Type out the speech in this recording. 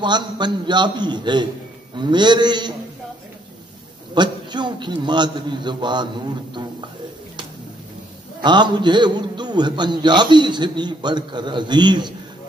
ज़ुबान पंजाबी है, मेरे बच्चों की मादरी ज़ुबान उर्दू है। हाँ, मुझे उर्दू है पंजाबी से भी बढ़कर अजीज।